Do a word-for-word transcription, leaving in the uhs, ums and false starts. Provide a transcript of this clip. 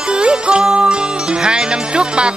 Cưới con. Hai năm trước ba.